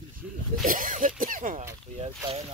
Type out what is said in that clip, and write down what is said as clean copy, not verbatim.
Får hjälpa henne.